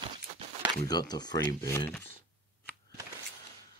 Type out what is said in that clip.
We got the Free Birds.